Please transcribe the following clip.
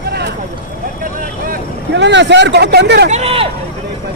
केलं ना sir, cock बंद करा.